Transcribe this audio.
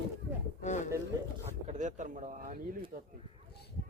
అటు వెళ్ళి అక్కడ తీస్తారు మేడం. ఆ నీళ్ళు ఇటు వస్తాయి.